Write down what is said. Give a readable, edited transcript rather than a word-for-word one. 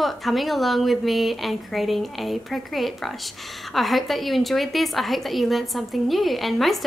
Coming along with me and creating a Procreate brush. I hope that you enjoyed this. I hope that you learned something new, and most